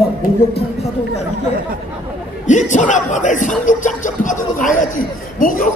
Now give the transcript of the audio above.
목욕탕 파도냐 이게? 인천 앞바다에 상륙작전 파도로 가야지. 목욕.